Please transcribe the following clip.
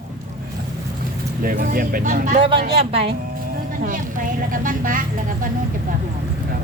เลยบางเยี่ยมไปนี่ เลยบางเยี่ยมไป เลยบ้านเยี่ยมไปแล้วก็บ้านบะแล้วก็บ้านโน้นจะปะหอม